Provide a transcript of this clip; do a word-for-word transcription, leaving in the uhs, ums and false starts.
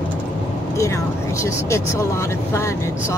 You know, it's just, it's a lot of fun. It's